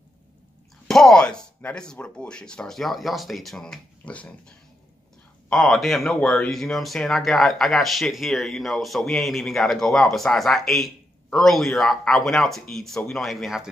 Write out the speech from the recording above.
Pause. Now this is where the bullshit starts. Y'all stay tuned. Listen. Oh, damn, no worries. You know what I'm saying? I got shit here, you know, so we ain't even got to go out. Besides, I ate earlier. I went out to eat, so we don't even have to.